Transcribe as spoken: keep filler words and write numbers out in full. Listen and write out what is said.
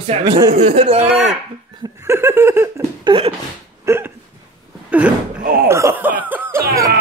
No. Oh, fuck.